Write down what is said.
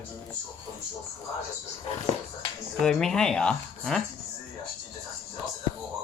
Diminution de production de fourrage, est-ce que je prends le risque de fertiliser? เคยไม่ให้เหรอฮะ Fertiliser, acheter des fertilisants, c'est d'abord.